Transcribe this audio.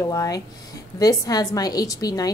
July. This has my HB9